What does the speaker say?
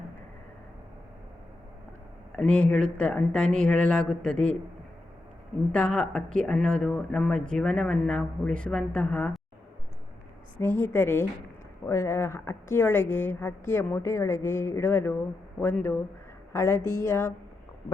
ಅಂತಲೇ ಹೇಳಲಾಗುತ್ತದೆ. ಇಂತಹ ಅಕ್ಕಿ ಅನ್ನೋದು ನಮ್ಮ ಜೀವನವನ್ನು ಉಳಿಸುವಂತಹ. ಸ್ನೇಹಿತರೆ, ಅಕ್ಕಿಯ ಮೂಟೆಯೊಳಗೆ ಇಡಲು ಒಂದು ಹಳದಿಯ.